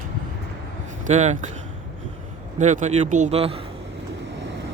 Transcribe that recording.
Так. Де та Іболда?